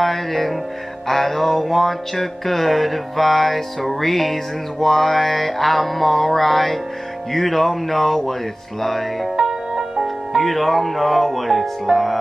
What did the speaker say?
And I don't want your good advice or reasons why I'm alright. You don't know what it's like. You don't know what it's like.